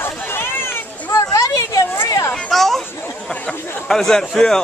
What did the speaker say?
You weren't ready again, were you? No. How does that feel?